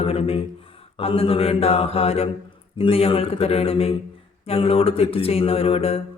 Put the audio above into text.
അന്നു വേണ്ട ആഹാരം ഇന്ന് ഞങ്ങൾക്ക് തരണമേ. ഞങ്ങളോട് തെറ്റ് ചെയ്യുന്നവരോട്.